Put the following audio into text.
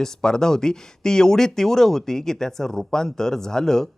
स्पर्धा होती ती एवढी तीव्र होती की त्याचं रूपांतर झालं.